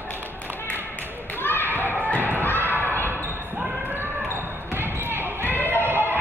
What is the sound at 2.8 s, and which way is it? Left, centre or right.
Basketball bounce, left.